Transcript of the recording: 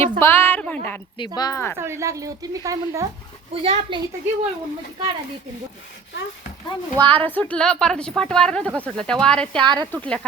बार भांडा बार. गोसावळी लागली होती. मी काय म्हणलं, पूजा आपल्या इथं घे वळवून, म्हणजे काढायला येते. काय म्हणलं? वारं सुटलं परवा दिवशी, फाट वारं नव्हतं का सुटलं? त्या वाऱ्यात त्या आऱ्या तुटल्या.